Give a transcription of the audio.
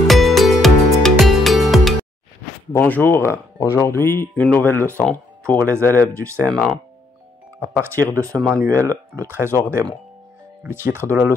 Bonjour, aujourd'hui une nouvelle leçon pour les élèves du CM1 à partir de ce manuel, Le Trésor des mots. Le titre de la